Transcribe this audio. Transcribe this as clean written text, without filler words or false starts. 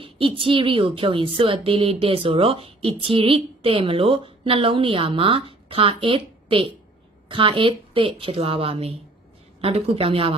အီချီရီကိုဖြုတ်ရင်စွတ်အသေးလေးတဲ့ဆိုတော့ အီချီရီတဲ့မလို့ နှလုံးနေရာမှာ ခါအဲတဲ့ ခါအဲတဲ့ဖြစ်သွားပါမယ်။ နောက်တစ်ခုပြောင်းပြပါ။